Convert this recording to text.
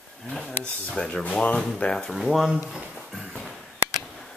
This is bedroom one, bathroom one.